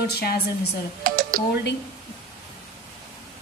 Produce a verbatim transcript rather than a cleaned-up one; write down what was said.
Shares holding.